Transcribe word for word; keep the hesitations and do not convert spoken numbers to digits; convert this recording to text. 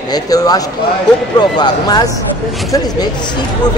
Então eu acho que é pouco provável, mas infelizmente, se por